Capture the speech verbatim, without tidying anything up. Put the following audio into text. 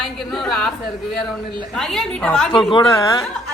வாங்கிக்கணும்னு ஒரு ஆசை இருக்கு, வேற ஒண்ணும் இல்ல. அப்ப கூட.